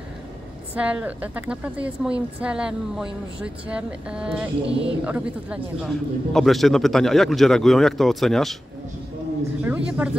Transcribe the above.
Cel tak naprawdę jest moim celem, moim życiem i robię to dla niego. Dobra, jeszcze jedno pytanie. A jak ludzie reagują? Jak to oceniasz? Ludzie bardzo